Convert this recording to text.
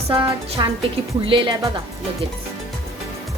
असा छानपैकी फुललेला आहे बघा लगेच.